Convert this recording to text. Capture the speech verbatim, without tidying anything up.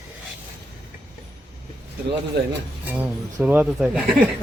सुरुवातच आहे ना. हम्म, सुरुवातच आहे.